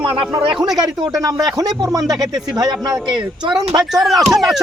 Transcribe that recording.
আপনারা এখনই গাড়িতে ওঠেন, আমরা এখনই প্রমাণ দেখাইতেছি ভাই আপনাকে। চলেন ভাই, চলেন, আসেন আসেন।